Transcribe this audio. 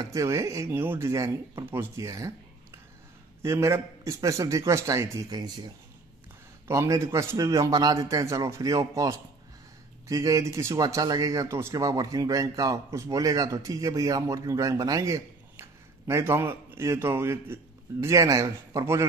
रखते हुए एक new design propose किया है। ये मेरा स्पेशल रिक्वेस्ट आई थी कहीं से, तो हमने रिक्वेस्ट पे भी हम बना देते हैं, चलो free of cost, ठीक है। यदि किसी को अच्छा लगेगा तो उसके बाद वर्किंग ड्राइंग का कुछ बोलेगा तो ठीक है भैया हम वर्किंग ड्राइंग बनाएंगे, नहीं तो हम ये तो एक डिजाइन है, प्रपोजल।